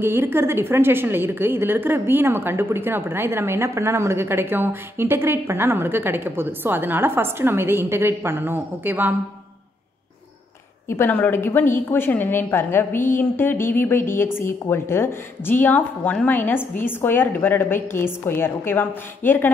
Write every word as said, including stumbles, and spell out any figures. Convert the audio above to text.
இங்கே இருக்கிறது டிஃப்ரென்ஷியேஷனில் இருக்குது. இதில் இருக்கிற வி நம்ம கண்டுபிடிக்கணும் அப்படின்னா இதை நம்ம என்ன பண்ணால் நம்மளுக்கு கிடைக்கும்? இன்டெகிரேட் பண்ணால் நம்மளுக்கு கிடைக்க போகுது. ஸோ அதனால் ஃபஸ்ட்டு நம்ம இதை இன்டெகிரேட் பண்ணணும். ஓகேவா? இப்போ நம்மளோட கிவன் ஈக்குவேஷன் என்னன்னு பாருங்கள். V into dv by dx equal to g of one minus v square divided by k square. ஓகேவா? ஏற்கனவே.